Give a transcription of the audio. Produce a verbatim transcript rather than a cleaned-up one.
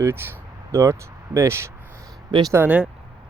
üç, dört, beş. beş tane.